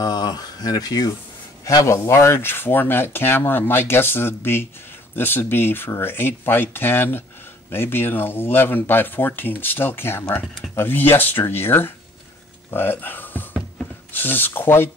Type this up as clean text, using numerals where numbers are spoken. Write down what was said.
And if you have a large format camera, my guess would be this would be for 8x10, maybe an 11x14 still camera of yesteryear. But this is quite